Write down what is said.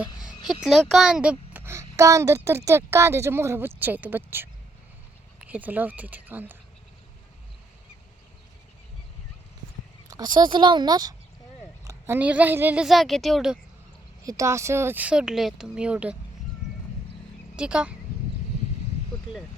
इथलं कांद कांदा तर त्या कांद्याच्या मोहरा बच्चा येतं बच्चा. इथं लावते ते कांदा असंच लावणार आणि राहिलेल्या जागेत एवढं इथं असं सोडलंय तुम्ही एवढं ती का? कुठलं?